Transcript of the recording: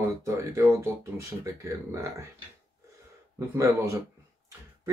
Että itse on tottunut sen tekemään näin. Nyt meillä on se.